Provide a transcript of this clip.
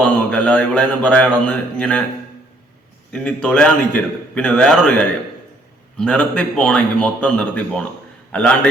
നോക്കുക. അല്ലാതെ ഇവളെയൊന്നും പറയാടന്ന് ഇങ്ങനെ ഇനി തൊലയാൻ നിൽക്കരുത്. പിന്നെ വേറൊരു കാര്യം, നിർത്തി പോണെങ്കിൽ മൊത്തം നിർത്തി പോകണം. അല്ലാണ്ട്.